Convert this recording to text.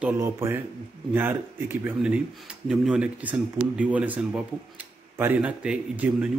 Tolloo point, ñaar équipe yoo xam ne ni ñoom ñoo nekk ci seen poule di wone seen bopp. Paris nag tey jéem nañu.